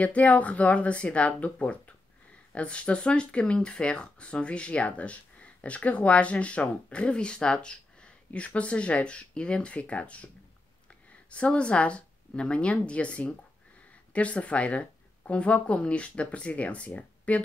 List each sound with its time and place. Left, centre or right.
0.0 s speech: left